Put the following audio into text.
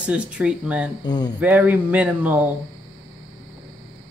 Treatment, very minimal.